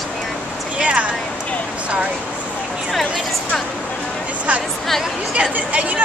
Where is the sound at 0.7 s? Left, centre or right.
Right.